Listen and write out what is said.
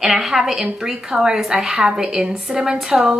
And I have it in three colors. I have it in Cinnamon Toast,